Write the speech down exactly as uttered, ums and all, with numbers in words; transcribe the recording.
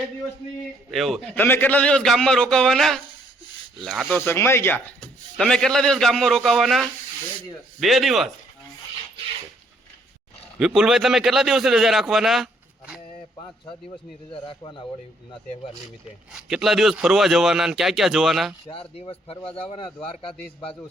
એવું. તમે કેટલા દિવસ ગામમાં રોકાવાના? લા, આ તો શરમાઈ ગયા. તમે કેટલા દિવસ ગામમાં રોકાવાના? બે દિવસ. વિપુલભાઈ, તમે કેટલા દિવસ રજા રાખવાના? અમે પાંચ છ દિવસની રજા રાખવાના હોળીના તહેવાર નિમિત્તે. કેટલા દિવસ ફરવા જવાના અને ક્યાં ક્યાં જવાના? ચાર દિવસ ફરવા જવાના દ્વારકાધીશ બાજુ.